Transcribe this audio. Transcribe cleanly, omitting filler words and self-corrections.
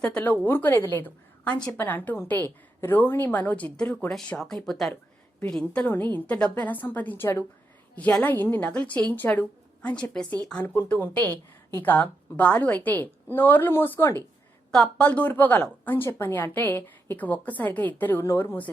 పరిస్థితుల్లో ఊరుకునేది లేదు అని చెప్పని అంటూ ఉంటే రోహిణి మనోజ్ ఇద్దరూ కూడా షాక్ అయిపోతారు. వీడింతలోనే ఇంత డబ్బు ఎలా సంపాదించాడు, ఎలా ఇన్ని నగలు చేయించాడు అని చెప్పేసి అనుకుంటూ ఉంటే ఇక బాలు అయితే నోర్లు మూసుకోండి, కప్పలు దూరిపోగలవు అని చెప్పని అంటే ఇక ఒక్కసారిగా ఇద్దరు నోరు మూసే.